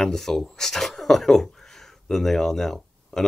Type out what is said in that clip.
Neanderthal style than they are now. And